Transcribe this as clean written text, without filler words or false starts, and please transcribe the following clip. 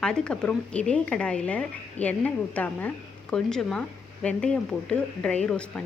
அதுக்கப்புறம் இதே கடாயில் எண்ணெய் ஊற்றாமல் கொஞ்சமாக வெந்தயம் போட்டு ட்ரை ரோஸ்ட் பண்ணி.